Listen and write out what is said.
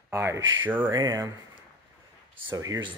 I sure am. So here's